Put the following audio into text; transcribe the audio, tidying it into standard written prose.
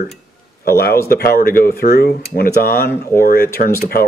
Allows the power to go through when it's on, or it turns the power